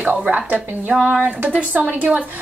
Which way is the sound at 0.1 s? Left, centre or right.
Right.